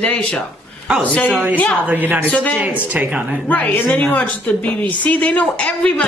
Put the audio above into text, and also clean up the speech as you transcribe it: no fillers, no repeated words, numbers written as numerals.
Today Show. Oh, so you saw the United States take on it. Right, and then you watch the BBC. They know everybody.